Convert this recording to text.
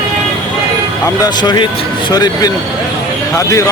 আমরা শহীদ শরীফ বিন হাদি।